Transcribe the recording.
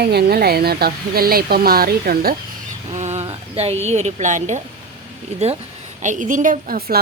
ഞങ്ങളായിരുന്നു കേട്ടോ. ഇതെല്ലാം ഇപ്പം മാറിയിട്ടുണ്ട്. ഇതാ ഈ ഒരു പ്ലാന്റ്, ഇതിന്റെ.